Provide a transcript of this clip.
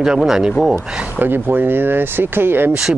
점은 아니고 여기 보이는 CKM15.